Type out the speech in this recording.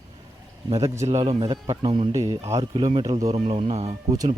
మెదక్ జిల్లాలో మెదక్ పట్టణం నుండి 6 కిలోమీటర్ల దూరంలో ఉన్న కూచుని.